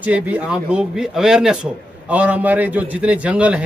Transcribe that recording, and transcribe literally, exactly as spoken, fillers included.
भी, आम लोग भी अवेयरनेस हो और हमारे जो जितने जंगल हैं।